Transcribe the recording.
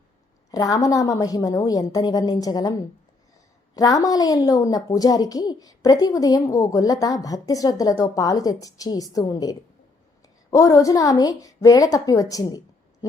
రామనామ మహిమను ఎంత నివర్ణించగలం? రామాలయంలో ఉన్న పూజారికి ప్రతి ఉదయం ఓ గొల్లత భక్తి శ్రద్ధలతో పాలు తెచ్చిచ్చి ఇస్తూ ఉండేది. ఓ రోజున ఆమె వేళ తప్పి వచ్చింది.